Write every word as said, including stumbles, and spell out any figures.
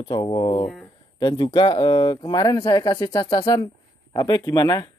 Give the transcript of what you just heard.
Cowok. Iya. Dan juga eh, kemarin saya kasih cas-casan H P gimana?